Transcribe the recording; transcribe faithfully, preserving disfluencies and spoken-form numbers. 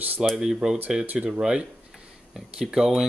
Slightly rotate it to the right and keep going.